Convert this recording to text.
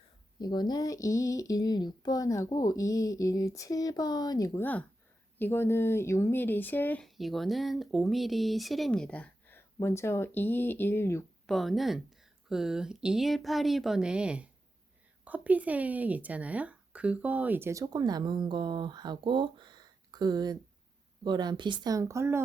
이거는 216번하고 217번이고요. 이거는 6mm 실, 이거는 5mm 실입니다. 먼저 216번은 그 2182번에 커피색 있잖아요. 그거 이제 조금 남은 거 하고 그거랑 비슷한 컬러.